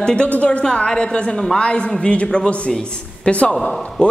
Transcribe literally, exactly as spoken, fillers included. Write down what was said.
Teteu Tutors na área, trazendo mais um vídeo pra vocês. Pessoal,